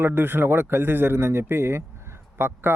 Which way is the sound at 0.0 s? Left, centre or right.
Right.